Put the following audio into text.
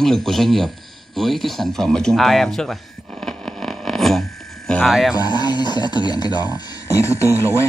Lực của doanh nghiệp với cái sản phẩm mà chúng ta AM trước này. AM. Và ai sẽ thực hiện cái đó? Ý thứ tư là.